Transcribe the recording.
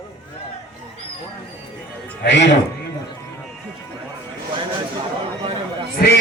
5. Shri.